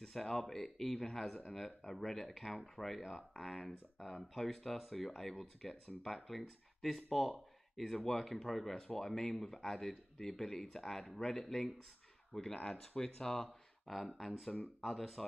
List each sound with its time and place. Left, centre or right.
0.0 s speech: centre